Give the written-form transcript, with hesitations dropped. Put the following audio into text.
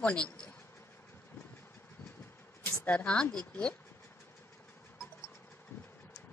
बुनेंगे इस तरह। देखिए।